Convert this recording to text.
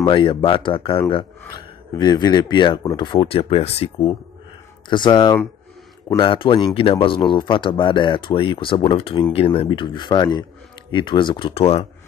Mayai ya bata, kanga, vile vile pia kuna tofauti hapo ya siku. Sasa kuna hatua nyingine ambazo tunazofuata baada ya hatua hii, kwa sababu kuna vitu vingine inabidi tuvifanye ili tuweze kutotoa.